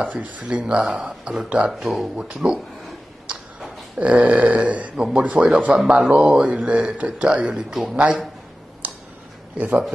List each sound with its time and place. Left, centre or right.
0.0 s speech: right
1.7 s speech: centre
2.1 s speech: centre
4.0 s speech: right
4.9 s speech: centre
5.2 s speech: right
5.9 s speech: centre
6.4 s speech: right
8.8 s a sound: right
9.6 s speech: right